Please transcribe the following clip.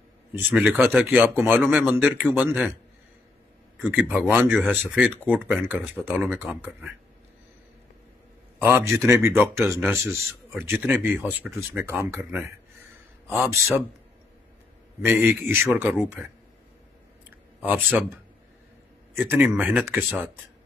जिसमें लिखा था कि आपको मालूम है मंदिर क्यों बंद है? क्योंकि भगवान जो है सफेद कोट पहनकर अस्पतालों में काम कर रहे हैं। आप जितने भी डॉक्टर्स, नर्सेस और जितने भी हॉस्पिटल्स में काम कर रहे हैं, आप सब में एक ईश्वर का रूप है। आप सब इतनी मेहनत के साथ।